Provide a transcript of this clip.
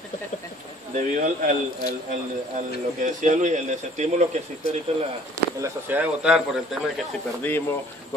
Debido a lo que decía Luis, el desestímulo que existe ahorita en la sociedad de votar por el tema de que si perdimos.